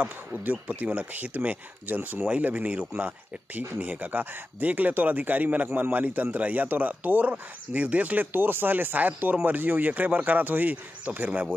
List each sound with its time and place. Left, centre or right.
0.0 s speech: right
2.0 s speech: right
2.2 s speech: right